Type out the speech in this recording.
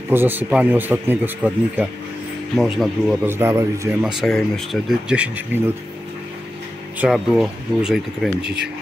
Po zasypaniu ostatniego składnika można było rozdawać, gdzie maserem jeszcze 10 minut trzeba było dłużej to kręcić.